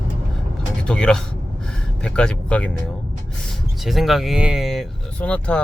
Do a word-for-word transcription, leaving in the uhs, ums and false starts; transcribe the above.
방지턱이라 백까지 못 가겠네요. 제 생각에 소나타.